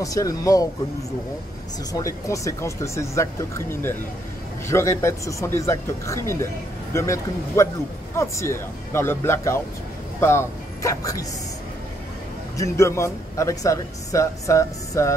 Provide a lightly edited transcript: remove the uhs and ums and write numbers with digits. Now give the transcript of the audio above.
Potentiels morts que nous aurons, ce sont les conséquences de ces actes criminels. Je répète, ce sont des actes criminels de mettre une Guadeloupe entière dans le blackout par caprice d'une demande avec sa